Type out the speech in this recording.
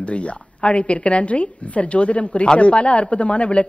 நன்றியா. அழைப்பிற்கு நன்றி சார். ஜோதிடம் குறித்த பல அற்புதமான விளக்க.